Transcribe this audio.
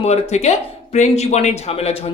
থেকে প্রেম জীবনে ঝামেলা।